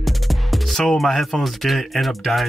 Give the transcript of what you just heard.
So my headphones did end up dying.